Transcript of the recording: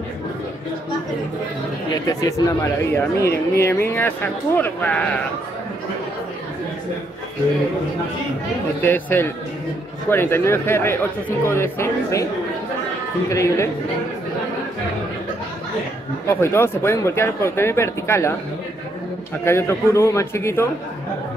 Y este sí es una maravilla. Miren, miren, miren esa curva. Este es el 49GR85DC. Increíble. Ojo, y todos se pueden voltear por tener vertical, ¿ah? Acá hay otro curvo más chiquito.